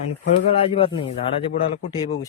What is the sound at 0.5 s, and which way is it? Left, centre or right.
A man's voice, left.